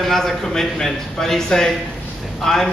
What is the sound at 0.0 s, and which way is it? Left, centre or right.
A man's voice, centre.